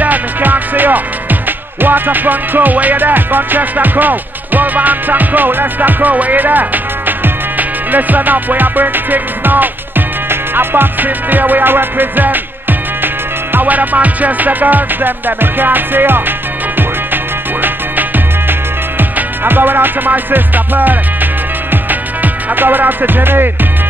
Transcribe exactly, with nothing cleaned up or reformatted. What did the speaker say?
Them, I can't see you. Waterfront crew, where you there? Gunchester crew, Wolverhampton crew, Leicester crew, where you there? Listen up, we are bring things now. A boxing day we are represent. I where the Manchester girls them, them, I can't see you. I'm going out to my sister, Pearl. I'm going out to Janine.